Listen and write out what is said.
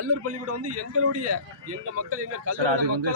கள்ளர் பள்ளிக்கூடம் வந்து எங்க மக்கள், எங்க கள்ளர் மக்கள்.